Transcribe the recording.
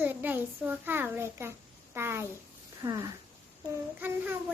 กิดได้ชั่วคราวแล้วก็ตาย ค่ะ คันเฮาบ่